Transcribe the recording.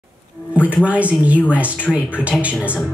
With rising U.S. trade protectionism,